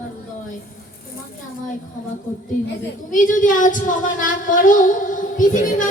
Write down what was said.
উদয়, তোমাকে আমায় ক্ষমা করতেই হবে। তুমি যদি আজ ক্ষমা না করো, পৃথিবী।